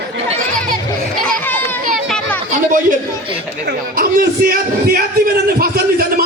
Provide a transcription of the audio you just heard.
আপনি বইয়েন, আপনি chair chair দিবেন, আপনি ফাঁসার নিচে।